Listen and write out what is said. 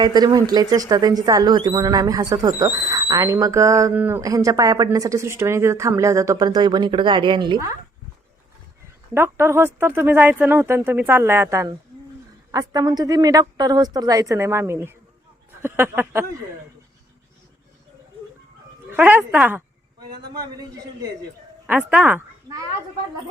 काहीतरी म्हटले, चेष्टा त्यांची चालू होती म्हणून आम्ही हसत होतो. आणि मग ह्यांच्या पाया पडण्यासाठी सृष्टीवाणी तिथं थांबल्या होत्या, तोपर्यंत वैभवने इकडे गाडी आणली. डॉक्टर होस तर तुम्ही जायचं नव्हतं आणि तुम्ही चाललाय आता. असता म्हणतो ती मी डॉक्टर होस तर जायचं नाही मामीने. होय असता. पहिल्यांदा मामीला इंजेक्शन द्यायचे. असता.